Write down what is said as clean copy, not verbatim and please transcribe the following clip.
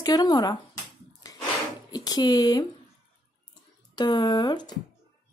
Görüm ora. 2 4.